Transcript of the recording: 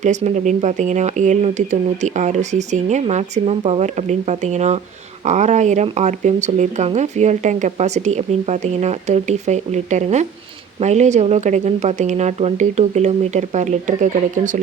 Placement அப்படின்னு பார்த்தீங்கன்னா 796 சிசிங்க. Maximum power அப்படின்னு பார்த்தீங்கன்னா 6000 ஆர்பிஎம் சொல்லியிருக்காங்க. Fuel tank capacity அப்படின்னு பார்த்தீங்கன்னா 35 லிட்டருங்க. மைலேஜ் எவ்வளோ கிடைக்குன்னு பார்த்தீங்கன்னா 22 கிலோமீட்டர் பர் லிட்டருக்கு கிடைக்குன்னு சொல்லி.